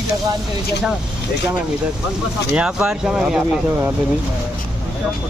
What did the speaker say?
यहाँ पर। यहाँ पे भी।